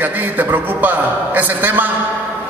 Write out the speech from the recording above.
A ti te preocupa ese tema.